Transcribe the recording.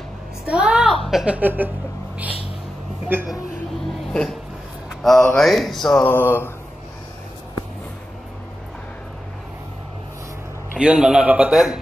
Stop! Okay, so yun mga kapatid.